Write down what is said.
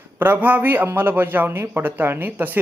प्रभावी अंमलबजावणी, पडताळणी तसेच.